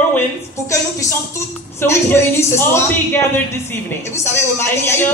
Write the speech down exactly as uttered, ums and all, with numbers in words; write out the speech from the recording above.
Winds pour que nous puissions toutes être so we can réunies ce soir. all Be gathered this evening. Et vous savez, remarquez, il y a eu